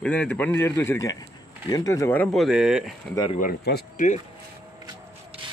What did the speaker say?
விதை நேர்த்தி பண்ணி எடுத்து வச்சுருக்கேன். என்ட்ரன்ஸ் வரும்போதே இந்த இருக்கு பாருங்கள். ஃபஸ்ட்டு.